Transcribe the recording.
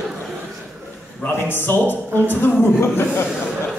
Rubbing salt onto the wound.